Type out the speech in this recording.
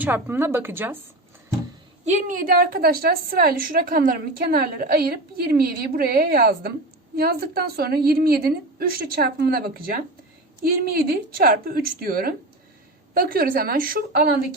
Çarpımına bakacağız. 27 arkadaşlar, sırayla şu rakamlarımı kenarları ayırıp 27'yi buraya yazdım. Yazdıktan sonra 27'nin 3'lü çarpımına bakacağım. 27 çarpı 3 diyorum. Bakıyoruz hemen şu alandaki.